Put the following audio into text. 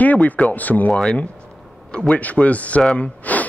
Here we've got some wine which was